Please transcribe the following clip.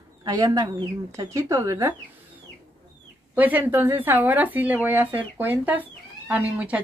Ahí andan mis muchachitos, ¿verdad? Pues entonces ahora sí le voy a hacer cuentas a mi muchachito.